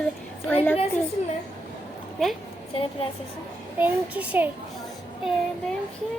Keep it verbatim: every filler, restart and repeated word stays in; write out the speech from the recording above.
Senin prensesin ne? Ne? Senin prensesin? Benimki şey. E, benimki.